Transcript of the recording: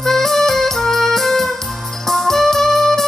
(no speech)